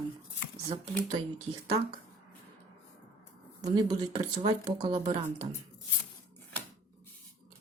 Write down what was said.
Заплутають їх так. Вони будуть працювати по колаборантам.